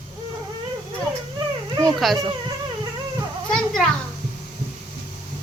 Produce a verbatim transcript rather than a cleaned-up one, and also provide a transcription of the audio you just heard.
હું ખાશો? સંતરા.